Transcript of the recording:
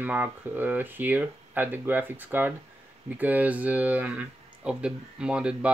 Mark here at the graphics card because of the modded.